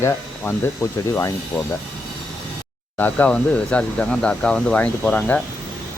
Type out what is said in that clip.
வந்து பூச்செடி வாங்கிட்டு போங்க. இந்த அக்கா வந்து விசாரிச்சுட்டாங்க. அந்த அக்கா வந்து வாங்கிட்டு போகிறாங்க.